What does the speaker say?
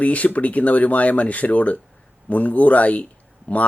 വീശിപ്പിടിക്കുന്നവരുമായ മനുഷ്യരോട് മുൻകൂറായി.